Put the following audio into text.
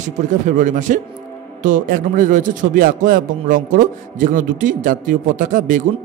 পরীক্ষা ফেব্রুয়ারি মাসে। তো 1 নম্বরে রয়েছে ছবি আঁকো এবং রং করো, যে কোনো দুটি, জাতীয় পতাকা, বেগুন।